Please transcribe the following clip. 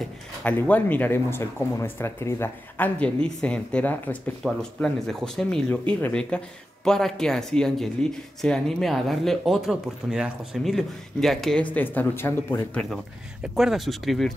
Al igual miraremos el cómo nuestra querida Angeli se entera respecto a los planes de José Emilio y Rebeca, para que así Angeli se anime a darle otra oportunidad a José Emilio, ya que este está luchando por el perdón. Recuerda suscribirte.